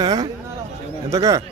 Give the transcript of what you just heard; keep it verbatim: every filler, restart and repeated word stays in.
ఎంతగా?